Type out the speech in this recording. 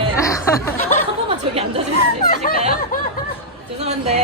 한 번만 저기 앉아주실 수 있으실까요? 죄송한데.